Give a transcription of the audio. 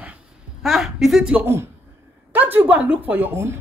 Ah, is it your own? Can't you go and look for your own?